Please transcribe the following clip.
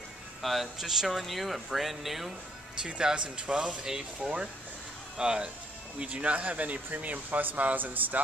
Just showing you a brand new 2012 A4. We do not have any Premium Plus models in stock.